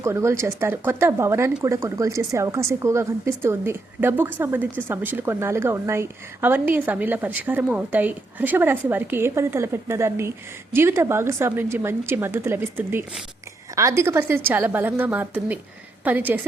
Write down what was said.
కొనుగోలు చేస్తారు. కొత్త భవనాన్ని కూడా కొనుగోలు చేసే అవకాశం ఎక్కువగా కనిపిస్తూ ఉంది. డబ్బుకు సంబంధించిన సమస్యలు కొన్నాళ్ళుగా ఉన్నాయి. అవన్నీ ఈ సమయంలో పరిష్కారము అవుతాయి. వృషభ రాశి వారికి ఏ పని తలపెట్టిన దాన్ని జీవిత భాగస్వామి నుంచి మంచి మద్దతు లభిస్తుంది. ఆర్థిక పరిస్థితి చాలా బలంగా మారుతుంది. పనిచేసే